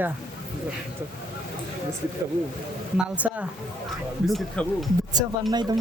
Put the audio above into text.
Biscuit খাবো। মালসা। Biscuit খাবো। দুধ চা পান নাই তোমরা?